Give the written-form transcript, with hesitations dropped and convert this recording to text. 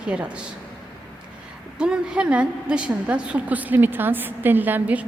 Yer alır. Bunun hemen dışında sulcus limitans denilen bir